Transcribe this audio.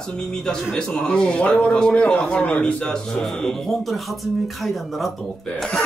初耳だしね、その話。我々もね、わからないですけどね。もう本当に初耳怪談だなと思って。